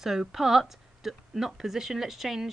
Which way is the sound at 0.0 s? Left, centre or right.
Centre.